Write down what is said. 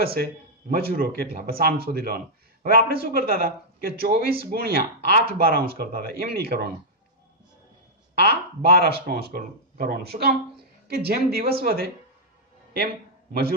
દિવસે મજૂરો કેટલા, બસ આમ શોધી લેવાનું. હવે આપણે શું કરતા હતા કે 24 ગુણ્યા 8 બારાંશ કરતા હતા, એમ નહીં કરવાનું, આ 12 અષ્ટાંશ કરવાનું. શું કામ? કે જેમ દિવસ વધે એમ મજૂર.